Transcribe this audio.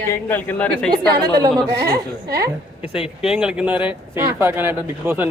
Game കളിക്കുന്നവരെ safe ഞാനല്ലല്ലോ നമുക്ക്. ഈ safe game കളിക്കുന്നവരെ safe ആക്കാനായിട്ട് ബിഗ് ബോസ്.